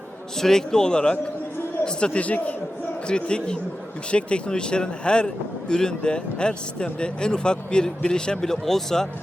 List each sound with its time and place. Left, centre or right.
0.3 s speech: centre; by 2.6 s left
3.1 s speech: centre